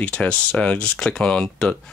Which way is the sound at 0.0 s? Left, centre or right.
Centre.